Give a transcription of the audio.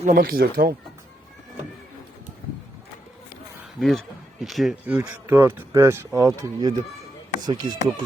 Toplamak güzel, tamam. 1, 2, 3, 4, 5, 6, 7, 8, 9.